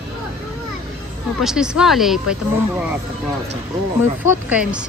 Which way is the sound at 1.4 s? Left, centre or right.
Centre.